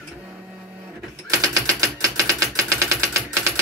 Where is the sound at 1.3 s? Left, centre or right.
Right.